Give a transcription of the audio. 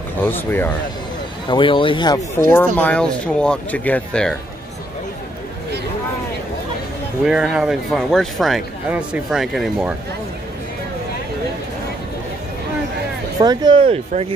Close we are. And we only have 4 miles to walk to get there. We are having fun. Where's Frank? I don't see Frank anymore. Frankie! Frankie.